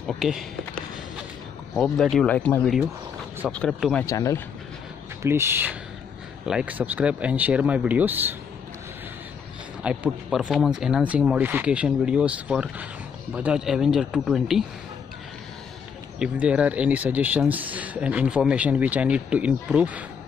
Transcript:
Okay, hope that you like my video. Subscribe to my channel. Please like, subscribe and share my videos. I put performance enhancing modification videos for Bajaj Avenger 220. If there are any suggestions and information which I need to improve,